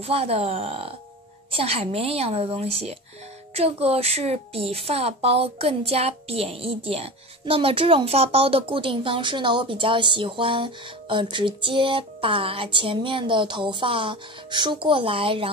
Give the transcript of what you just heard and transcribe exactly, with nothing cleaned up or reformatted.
发的像海绵一样的东西，这个是比发包更加扁一点。那么这种发包的固定方式呢，我比较喜欢，呃，直接把前面的头发梳过来，然。